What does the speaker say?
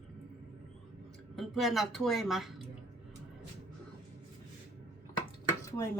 เพื่อนๆเอาถ้วยมา ถ้วยมา